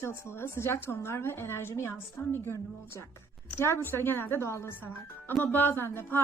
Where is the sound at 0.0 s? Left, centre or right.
Left.